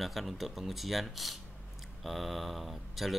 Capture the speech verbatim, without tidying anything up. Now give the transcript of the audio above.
Untuk pengujian uh, jalur.